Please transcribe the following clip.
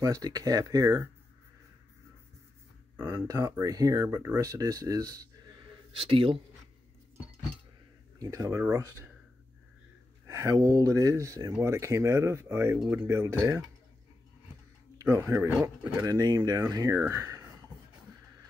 Plastic cap here on top right here, but the rest of this is steel. You can tell by the rust. How old it is and what it came out of, I wouldn't be able to tell you. Oh, here we go. We got a name down here.